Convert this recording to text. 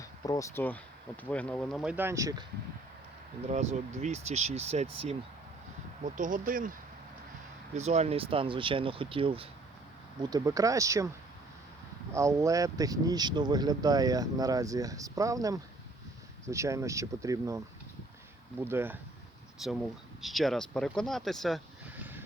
Просто от вигнали на майданчик. Відразу 267 мотогодин. Візуальний стан, звичайно, хотів бути би кращим, але технічно виглядає наразі справним. Звичайно, ще потрібно буде в цьому ще раз переконатися.